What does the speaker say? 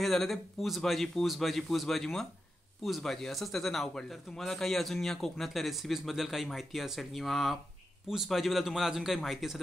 हे झालं ते पूस भाजी, पूस भाजी, पूस भाजी, मग पूस भाजी असंच त्याचं नाव पडलं. तर तुम्हाला काही अजून या कोकणातल्या रेसिपीजबद्दल काही माहिती असेल किंवा पूस भाजीबद्दल तुम्हाला अजून काही माहिती असेल.